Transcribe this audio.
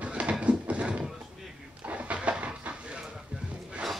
தயாரிப்பாளர் சூரிய கிரீன் தயாரிப்பாளர் சங்க செயலாளராக இருக்காரு. உங்க.